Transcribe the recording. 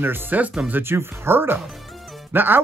Their systems that you've heard of. Now, I